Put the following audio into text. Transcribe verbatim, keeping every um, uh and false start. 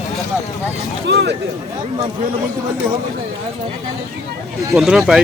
বন্ধুরা, বাইক।